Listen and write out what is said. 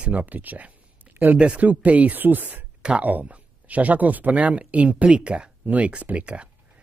Sinoptice îl descriu pe Iisus ca om. Și așa cum spuneam, implică, nu explică.